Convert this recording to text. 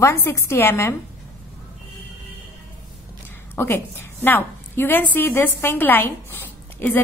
160 mm. Okay, now you can see this pink line is a